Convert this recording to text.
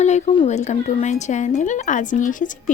আলাইকুম, welcome to my channel. আজ নিয়ে এসেছি।